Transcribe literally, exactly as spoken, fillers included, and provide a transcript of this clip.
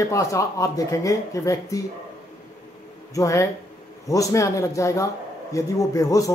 पास आ, आप देखेंगे कि व्यक्ति जो है होश में आने लग जाएगा। यदि वो बेहोश हो।